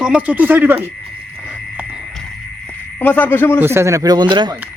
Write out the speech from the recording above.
আমার চতুর্থ সাইডই ভাই, আমার চারপাশে মনে বুঝতে পারছেন না প্রিয় বন্ধুরা।